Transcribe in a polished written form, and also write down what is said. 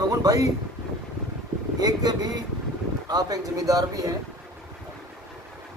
भगवान भाई, एक भी आप एक जमींदार भी हैं।